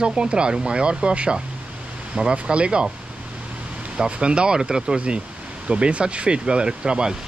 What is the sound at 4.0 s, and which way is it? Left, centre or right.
Speech, right.